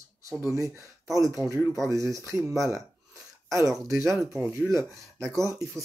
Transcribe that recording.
sont données par le pendule ou par des esprits malins. Alors déjà, le pendule, d'accord, il faut